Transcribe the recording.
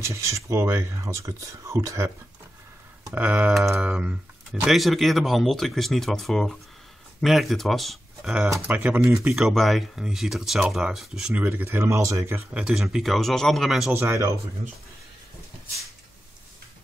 Tsjechische spoorwegen, als ik het goed heb. Deze heb ik eerder behandeld. Ik wist niet wat voor merk dit was. Maar ik heb er nu een Piko bij en die ziet er hetzelfde uit. Dus nu weet ik het helemaal zeker. Het is een Piko, zoals andere mensen al zeiden overigens.